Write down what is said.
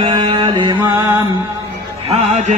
الإمام حاجة.